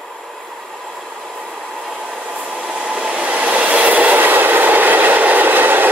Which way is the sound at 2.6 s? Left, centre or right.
Centre.